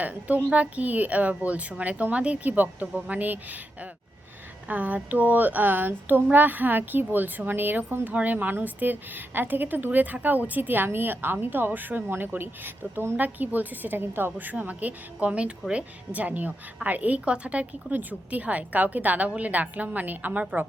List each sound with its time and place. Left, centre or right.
0.0 s a woman's voice: right
4.7 s speech: right
12.0 s a woman's voice: right